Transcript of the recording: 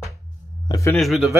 I finished with the